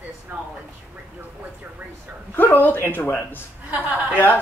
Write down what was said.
This knowledge with your research? Good old interwebs. Yeah.